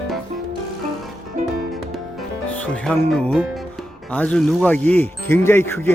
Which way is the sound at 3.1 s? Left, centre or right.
Centre.